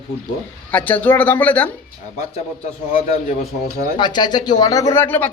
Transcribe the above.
ফুটবো। আচ্ছা, জোড়াটা দাম বলে দেন। আর বাচ্চা বাচ্চা সহ দেন যাবে, সমস্যা নাই। আচ্ছা, কি অর্ডার করে রাখলে?